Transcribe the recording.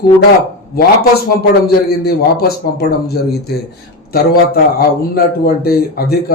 కూడా వాపస్ పంపడం జరిగింది. వాపస్ పంపడం జరిగితే తర్వాత ఆ ఉన్నటువంటి